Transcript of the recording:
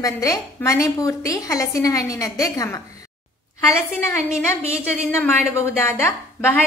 ಬಂದರೆ ಮನೆ ಪೂರ್ತಿ ಹಲಸಿನ ಹಣ್ಣಿನದ್ದೇ ಘಮ. ಹಲಸಿನ ಹಣ್ಣಿನ ಬೀಜದಿಂದ ಮಾಡಬಹುದಾದ ಬಹಳ.